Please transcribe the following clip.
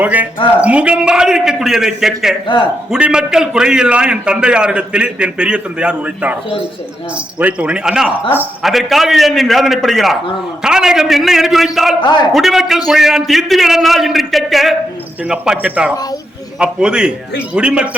போக முகம்பாடி இருக்கக்கூடியதை கேட்க குடிமக்கள் குறையெல்லாம் என் தந்தையாரிடத்திலே என் பெரிய தந்தையார் உரைத்தார். உரைத்த உடனே அண்ணா, அதற்காக ஏன் நீ வேதனைப்படுகிறார்? கானகம் என்னை அனுப்பி வைத்தால் குடிமக்கள் குறையை நான் தீர்த்து அண்ணா என்று கேட்க எங்க அப்பா கேட்டாராம். அப்போது குடிமக்கள்.